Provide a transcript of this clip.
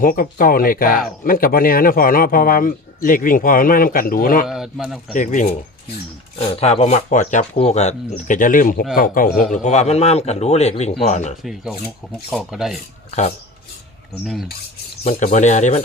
6กับ9นี่ก็ เก้า มันก็บ่แน่นะพ่อเนาะเพราะว่าเลขวิ่งพ่อมันมานำกันดูเนาะ เออมานำกัน เลขวิ่ง อืม เออถ้าบ่มักพ่อจับคู่ก็จะลืม6996นี่เพราะว่ามันมานำกันดูเลขวิ่งพ่อน่ะ 496 69ก็ได้ ครับ ตัวหนึ่ง มันก็บ่แน่เด้มัน